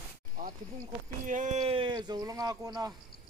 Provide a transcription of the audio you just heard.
Athibung khopi he, Jou langa kona.